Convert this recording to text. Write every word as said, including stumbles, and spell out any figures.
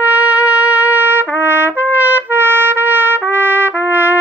(no speech)